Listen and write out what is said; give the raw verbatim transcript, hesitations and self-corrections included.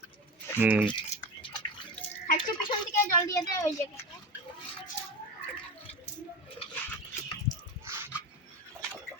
হুম। একটু পিছন থেকে জল দিয়ে দে ওই জায়গাটা।